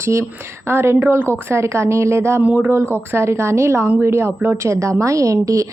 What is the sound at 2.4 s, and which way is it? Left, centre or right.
Speech, right.